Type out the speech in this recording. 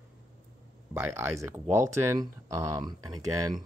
By Izaak Walton. And again,